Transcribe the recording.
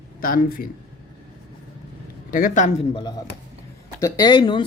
তানফিন, এটাকে তানফিন বলা হবে। তো এই নুন।